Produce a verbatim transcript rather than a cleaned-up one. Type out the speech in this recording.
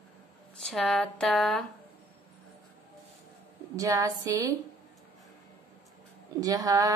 छाता, जा से जहाज।